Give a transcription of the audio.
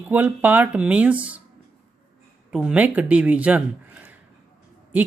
Equal part means to make division.